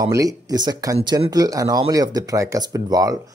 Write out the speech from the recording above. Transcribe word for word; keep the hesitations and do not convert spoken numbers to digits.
Anomaly is a congenital anomaly of the tricuspid valve.